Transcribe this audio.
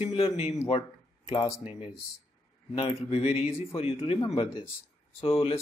Similar name what class name is. Now it will be very easy for you to remember this. So let's